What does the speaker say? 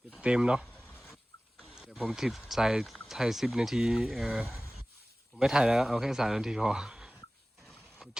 เต็มๆเนาะ แต่ผมติดใส่ถ่าย10 นาที ผมไม่ถ่ายแล้วเอาแค่3 นาทีพอ